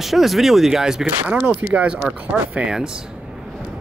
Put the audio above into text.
Share this video with you guys because I don't know if you guys are car fans.